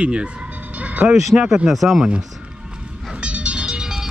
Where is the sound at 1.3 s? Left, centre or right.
Centre.